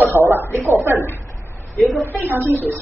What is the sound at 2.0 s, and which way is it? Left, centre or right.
Speech, right.